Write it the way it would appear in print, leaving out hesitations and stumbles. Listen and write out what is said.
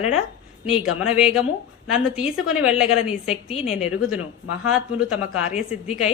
నీ గమన వేగము, నన్ను తీసుకుని వెళ్ళగల నీ శక్తి నేనెరుగుదును. మహాత్ములు తమ కార్యసిద్ధికై.